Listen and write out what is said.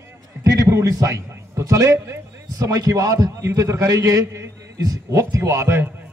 DD Orissa. तो चले समय की बात इंतजार करेंगे इस वक्त की बात है।